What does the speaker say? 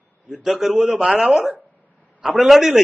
યુદ્ધ કરવું હોય તો બહાર આવો ને, આપણે લડી લઈએ.